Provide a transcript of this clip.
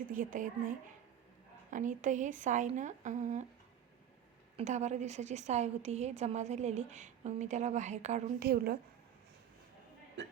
घेता येत नाही. आणि इथं हे सायनं 10-12 दिवसाची साय होती हे जमा झालेली, मग मी त्याला बाहेर काढून ठेवलं.